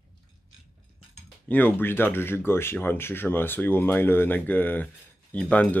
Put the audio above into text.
因为我不知道这只狗喜欢吃什么，所以我买了那个一般的。